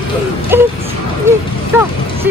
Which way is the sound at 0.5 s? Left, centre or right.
Centre.